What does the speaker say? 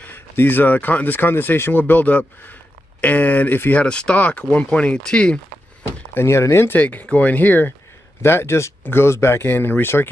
This condensation will build up, and if you had a stock 1.8T and you had an intake going here, that just goes back in and recirculates.